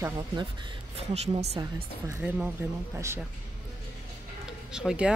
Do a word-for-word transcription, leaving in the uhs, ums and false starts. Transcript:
Quarante-neuf. Franchement, ça reste vraiment, vraiment pas cher. Je regarde.